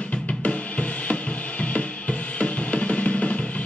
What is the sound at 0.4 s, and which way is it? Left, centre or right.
Drum, left.